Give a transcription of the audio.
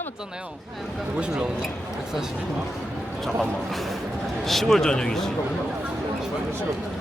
남았잖아요. 150 넘었나? 140. 잠깐만. 10월 저녁이지.